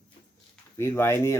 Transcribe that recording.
ปิดไว้นี่